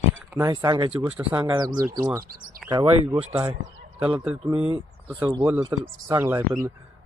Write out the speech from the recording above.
नाही सांगायची गोष्ट सांगायला लागलो किंवा काय वाईट गोष्ट आहे त्याला तरी तुम्ही तसं बोललं तर चांगलं आहे, पण.